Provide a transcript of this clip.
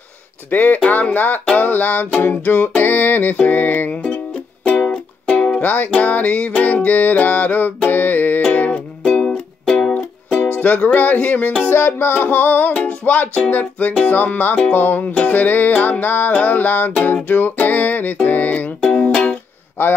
Today I'm not allowed to do anything. Like not even get out of bed. Stuck right here inside my home, just watching Netflix on my phone. 'Cause today I'm not allowed to do anything. I